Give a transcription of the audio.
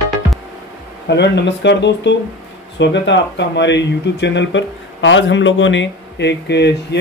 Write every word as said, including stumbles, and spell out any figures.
Hello and नमस्कार दोस्तों, स्वागत है आपका हमारे यूट्यूब चैनल पर। आज हम लोगों ने एक ये।